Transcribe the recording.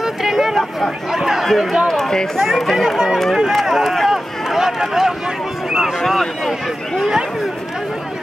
To jest ten kolor.